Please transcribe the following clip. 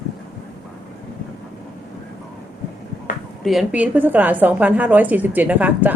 เหรียญปีพุทธศักราช 2547 นะคะ จะ